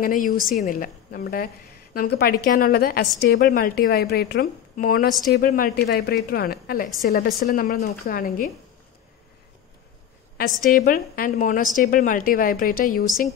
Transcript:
അങ്ങനെ യൂസ് ചെയ്യുന്നില്ല. നമുക്ക് പഠിക്കാനുള്ളത് അസ്റ്റേബിൾ മൾട്ടി വൈബ്രേറ്ററും മോണോസ്റ്റേബിൾ മൾട്ടി വൈബ്രേറ്ററും ആണ്, അല്ലേ? സിലബസിൽ നമ്മൾ നോക്കുകയാണെങ്കിൽ astable and monostable multi vibrator using.